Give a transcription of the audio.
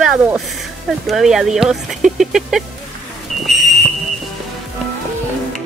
A 2. 9 a Dios.